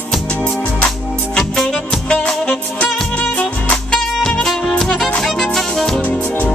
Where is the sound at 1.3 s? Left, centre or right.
Centre.